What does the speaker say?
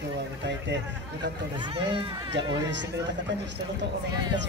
今日は歌えてよかったですね。じゃあ応援してくれた方に一言お願いいたします。